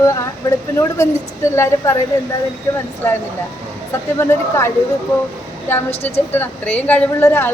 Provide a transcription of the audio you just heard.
വെളുപ്പിനോട് ബന്ധിച്ചിട്ട് എല്ലാവരും പറയുന്നത് എന്താണെന്ന് എനിക്ക് മനസ്സിലാകുന്നില്ല. സത്യം പറഞ്ഞ ഒരു കഴിവ്, ഇപ്പോൾ രാമകൃഷ്ണ ചേട്ടൻ അത്രയും കഴിവുള്ള ഒരാൾ.